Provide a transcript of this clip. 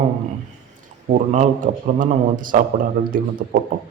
ஒரு நாளுக்கு அப்புறம் தான் நம்ம வந்து சாப்பாடு அடர் தீவனத்தை போட்டோம்.